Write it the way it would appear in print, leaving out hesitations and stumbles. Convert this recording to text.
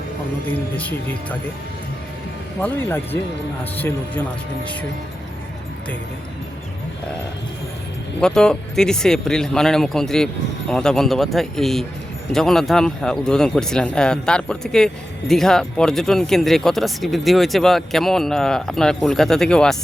অন্যদিন বেশি ভিড় থাকে। ভালোই লাগছে এবং আসছে লোকজন, আসবে নিশ্চয়ই, দেখবে। গত 30শে এপ্রিল মাননীয় মুখ্যমন্ত্রী মমতা বন্দ্যোপাধ্যায় এই জগন্নাথ ধাম উদ্বোধন করেছিলেন। তারপর থেকে দীঘা পর্যটন কেন্দ্রে কতটা শ্রীবৃদ্ধি হয়েছে বা কেমন আপনারা কলকাতা থেকেও?